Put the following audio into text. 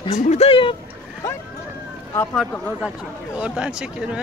Ben buradayım. Bak. Aa, pardon, oradan çekiyorum. Oradan çekiyorum.